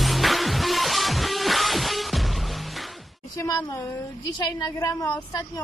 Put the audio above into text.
Siemano, dzisiaj nagramy ostatnią.